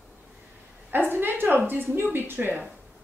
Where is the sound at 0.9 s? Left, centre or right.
Right.